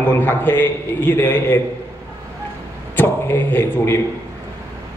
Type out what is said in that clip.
文学系彼个的创系系主任。